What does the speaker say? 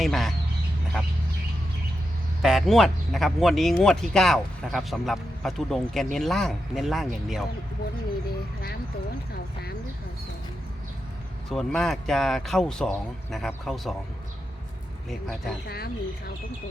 มานะครับ8งวดนะครับ งวดนี้งวดที่9นะครับสำหรับพระธุดงค์แกเน้นล่างเน้นล่างอย่างเดียว บนนี่เด้สามตัวเข่าสามหรือเข่าสอง ส่วนมากจะเข้า2นะครับ เข้า2เลขพระอาจารย์ สามนี่เข่าตรง